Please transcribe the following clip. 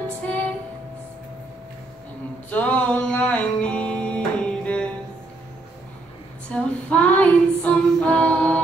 Is, And all I need is to find somebody.